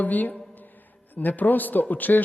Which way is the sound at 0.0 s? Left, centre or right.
Left.